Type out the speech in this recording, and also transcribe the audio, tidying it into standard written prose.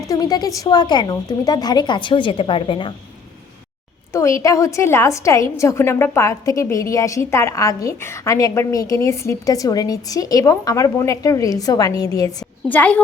তুমি তাকে ছোঁয়া কেন, তুমি তার ধারে কাছেও যেতে পারবে না। তো এটা হচ্ছে লাস্ট টাইম যখন আমরা পার্ক থেকে বেরিয়ে আসি, তার আগে আমি একবার মেয়েকে নিয়ে স্লিপটা চড়ে নিচ্ছি এবং আমার বোন একটা রিলসও বানিয়ে দিয়েছে। যাই হোক।